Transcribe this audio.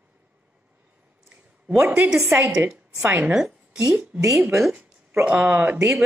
What they decided final ki they will